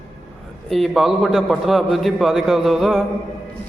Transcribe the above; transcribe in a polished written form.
ಈ ಬಾಗಲಕೋಟೆ ಪಟ್ಟಣ ಅಭಿವೃದ್ಧಿ ಪ್ರಾಧಿಕಾರದವರು.